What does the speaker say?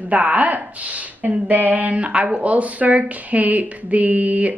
That. And then I will also keep the